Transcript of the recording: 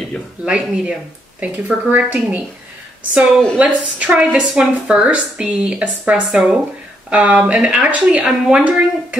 Light medium. Thank you for correcting me. So let's try this one first, the espresso. And actually, I'm wondering, because